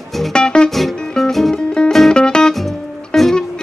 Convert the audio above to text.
(no speech)